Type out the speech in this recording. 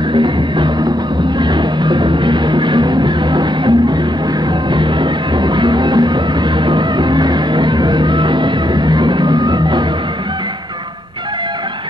(no speech)